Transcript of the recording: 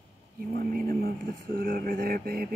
You want me to move the food over there, baby?